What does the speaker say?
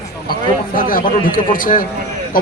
আক্রমণ ভাগে আবারও ঢুকে পড়ছে।